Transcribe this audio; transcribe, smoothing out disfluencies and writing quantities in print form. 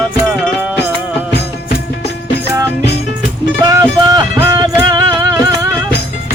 আমি বাবা হারা।